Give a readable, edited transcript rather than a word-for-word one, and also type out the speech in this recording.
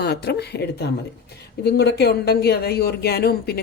മാത്രം എടുത്താൽ മതി. ഇതും കൂടെയൊക്കെ ഉണ്ടെങ്കിൽ അത് ഈ ഓർഗാനവും പിന്നെ.